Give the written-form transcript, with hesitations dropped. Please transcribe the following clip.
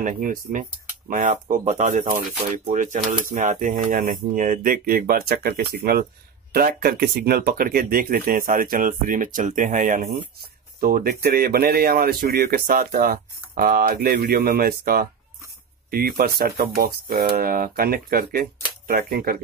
नहीं उसमें मैं आपको बता देता हूँ दोस्तों, ये पूरे चैनल इसमें आते हैं या नहीं है। देख एक बार चेक करके सिग्नल ट्रैक करके सिग्नल पकड़ के देख लेते हैं सारे चैनल फ्री में चलते हैं या नहीं। तो देखते रहिए, बने रहिए हमारे स्टूडियो के साथ। अगले वीडियो में मैं इसका टीवी पर set top box connect करके ट्रैकिंग करके।